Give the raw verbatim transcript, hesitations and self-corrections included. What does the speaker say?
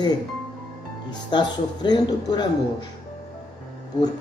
Que está sofrendo por amor, por